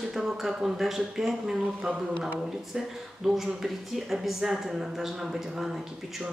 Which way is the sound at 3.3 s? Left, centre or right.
Centre.